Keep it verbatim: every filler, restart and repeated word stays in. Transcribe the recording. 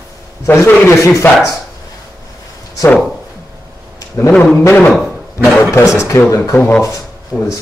So I just want to give you a few facts. So, the minimum, minimum number of persons killed in Kulmhof was.